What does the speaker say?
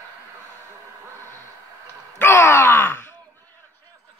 Ah!